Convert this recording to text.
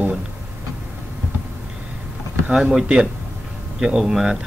ហើយមួយទៀតយើងឧបមា។